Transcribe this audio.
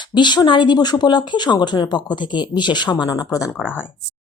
বিশ্ব নারী দিবস উপলক্ষে সংগঠনের পক্ষ থেকে বিশেষ সম্মাননা প্রদান করা হয়।